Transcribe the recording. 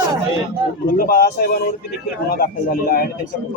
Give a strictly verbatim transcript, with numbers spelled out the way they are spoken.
मृत बाळासाहेबांवरती देखील गुन्हा दाखल झालेला आहे आणि त्यांच्या.